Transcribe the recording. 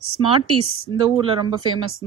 ஸ்மார்ட்டிஸ் இந்த ஊரில் ரொம்ப ஃபேமஸ்.